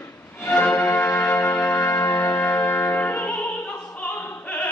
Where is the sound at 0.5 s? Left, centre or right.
Left.